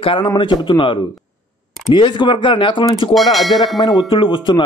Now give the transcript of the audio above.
కారణమని చెబుతున్నారు. నియోజకవర్గాల నేతల నుంచి కూడా అదే రకమైన ఒత్తిళ్లు వస్తున్నాయి.